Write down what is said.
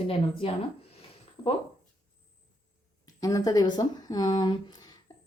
എനർജിയാണ്. അപ്പോൾ ഇന്നത്തെ ദിവസം.